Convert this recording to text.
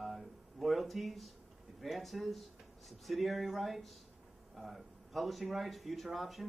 Royalties, advances, subsidiary rights, publishing rights, future options.